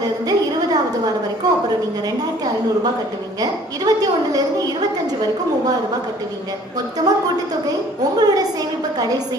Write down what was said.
இருந்து 20வது வாரம் வரைக்கும் அப்புறம் நீங்க 2500 ரூபாய் கட்டுவீங்க. 21ல இருந்து 25 வரைக்கும் 3000 ரூபாய் கட்டுவீங்க. மொத்தமா கூட்டுத்தொகை உங்களோட சேமிப்பு கடைசி.